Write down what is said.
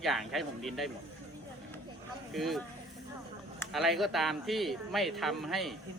อย่างใช้หงดินได้หมด คือ อะไรก็ตามที่ไม่ทำให้